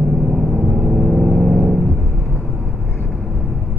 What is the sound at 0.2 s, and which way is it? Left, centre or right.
Vehicle, centre.